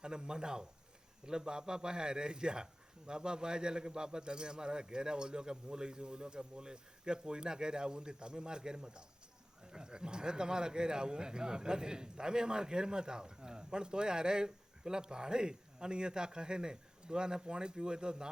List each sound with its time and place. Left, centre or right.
0.0 s speech: centre